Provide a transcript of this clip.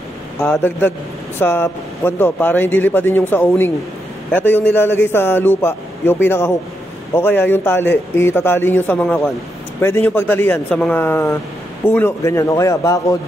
Dagdag sa kwanto para hindi lipa din yung sa awning. Ito yung nilalagay sa lupa, yung pinaka-hook. O kaya yung tali, itatali nyo sa mga kwan. Pwede nyo pagtalian sa mga puno, ganyan. O kaya bakod.